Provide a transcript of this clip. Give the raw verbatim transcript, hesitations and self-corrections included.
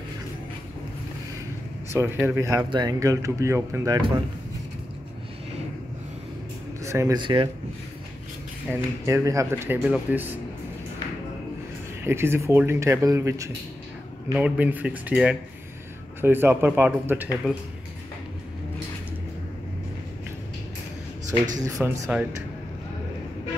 So here we have the angle to be open, that one. The same is here. And here we have the table of this. It is a folding table which not been fixed yet. So it's the upper part of the table. So it is the front side.